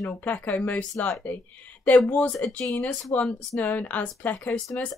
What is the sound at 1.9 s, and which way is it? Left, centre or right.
Speech, centre.